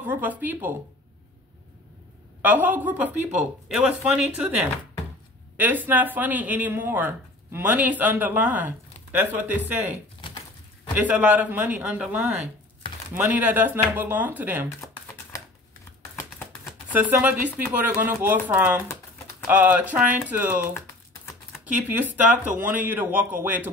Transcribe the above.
Group of people. A whole group of people. It was funny to them. It's not funny anymore. Money's on the line. That's what they say. It's a lot of money on the line. Money that does not belong to them. So some of these people are going to go from trying to keep you stuck to wanting you to walk away, to